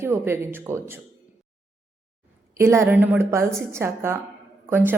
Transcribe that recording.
ఉపయోగించుకోవచ్చు. ఇలా 2-3 పల్స్ ఇచ్చాక కొంచెం.